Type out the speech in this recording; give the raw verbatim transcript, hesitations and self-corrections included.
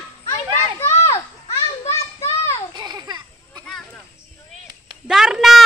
Ang bato! Ang bato! Darna!